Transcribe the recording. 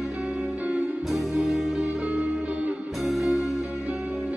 (no speech)